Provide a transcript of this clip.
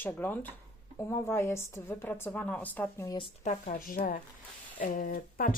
Przegląd. Umowa jest wypracowana ostatnio, jest taka, że patrzę.